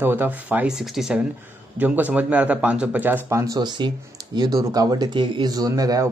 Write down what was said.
वो था 567, जो हमको समझ में आ रहा था 550 580, ये दो रुकावटें थी, इस जोन में गया।